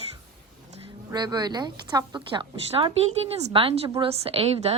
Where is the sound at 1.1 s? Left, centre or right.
Centre.